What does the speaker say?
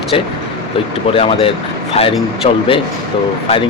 তো একটু পরে আমাদের ফায়ারিং চলবে। তো ফায়ারিং।